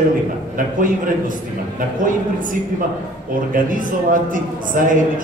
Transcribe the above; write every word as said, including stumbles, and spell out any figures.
Na kojim vrednostima, na kojim principima organizovati zajednički.